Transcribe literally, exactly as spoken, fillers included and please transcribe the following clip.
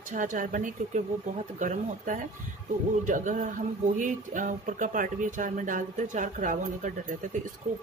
अच्छा अचार बने, क्योंकि वो बहुत गर्म होता है। तो वो अगर हम वही ऊपर का पार्ट भी अचार में डाल देते हैं, अचार ख़राब होने का डर रहता है। तो इसको।